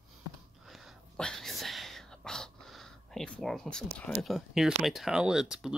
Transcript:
Let me see. Oh, I vlog some time. Here's my towel. It's blue.